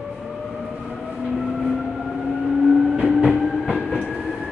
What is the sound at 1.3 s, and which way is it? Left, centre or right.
Vehicle, centre.